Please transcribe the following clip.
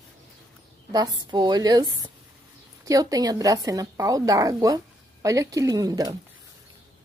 Das folhas. Aqui eu tenho a Dracena pau d'água. Olha que linda.